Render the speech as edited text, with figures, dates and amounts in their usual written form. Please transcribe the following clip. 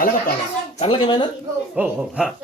आला का पाला? चांगला गेम आहे ना? हो, हा.